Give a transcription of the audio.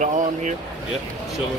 The arm here. Yep, chilling.